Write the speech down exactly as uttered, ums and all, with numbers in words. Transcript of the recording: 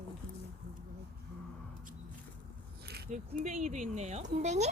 여기 굼벵이도 있네요. 굼벵이?